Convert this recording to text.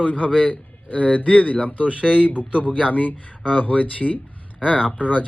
ওইভাবে দিয়ে দিলাম। তো সেই ভুক্তভোগী আমি হয়েছি। হ্যাঁ, আপনারা।